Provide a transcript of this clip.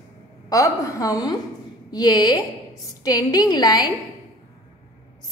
अब हम ये स्टैंडिंग लाइन।